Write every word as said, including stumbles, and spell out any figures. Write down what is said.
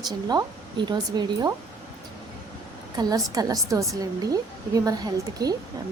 కిచెన్లో ఈరోజు video colours colours దోశలండి. ఇవి మన హెల్త్కి.